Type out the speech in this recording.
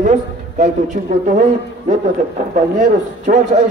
Dios, kaytu' chin kotoji, yetoq heb' compañeros, chi wal xa ay.